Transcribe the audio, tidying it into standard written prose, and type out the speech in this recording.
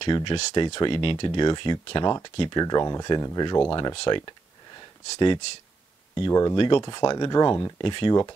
2 just states what you need to do if you cannot keep your drone within the visual line of sight. It states you are legal to fly the drone if you